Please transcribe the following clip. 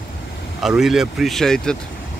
I really appreciate it.